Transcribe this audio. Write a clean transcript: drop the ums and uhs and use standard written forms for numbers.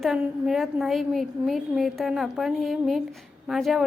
मिळत नाही मीठ. मीठ मिळतं ना, पण हे मीठ माझ्या.